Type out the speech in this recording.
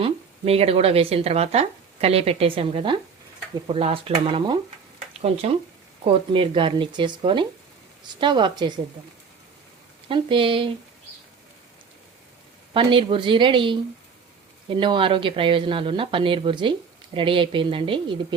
మీగడ కూడా వేసిన తర్వాత కలియ పెట్టేసాం కదా. ఇప్పుడు లాస్ట్లో మనము కొంచెం కొత్తిమీర గార్నిష్ చేసుకొని స్టవ్ ఆఫ్ చేసేద్దాం. అంతే, పన్నీర్ బుర్జీ రెడీ. ఎన్నో ఆరోగ్య ప్రయోజనాలు ఉన్న పన్నీర్ బుర్జీ రెడీ అయిపోయిందండి. ఇది.